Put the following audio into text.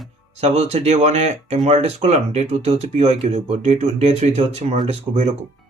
Suppose হচ্ছে day ওয়ানে model test করলাম, ডে টুতে হচ্ছে PYQ দেখবো, ডে থ্রিতে হচ্ছে মডেল টেস্ট করবো, এরকম।